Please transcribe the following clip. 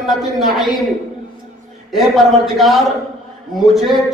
नईम, ए परवरदिगार मुझे।